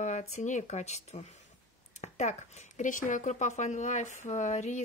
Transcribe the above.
цене и качеству. Так, гречневая крупа Fine Life.